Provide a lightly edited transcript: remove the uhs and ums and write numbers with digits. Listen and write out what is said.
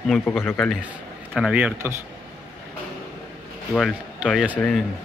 Muy pocos locales están abiertos. Igual todavía se ven